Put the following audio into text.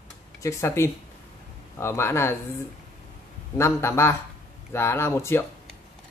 Chiếc satin mã là 583, giá là 1 triệu.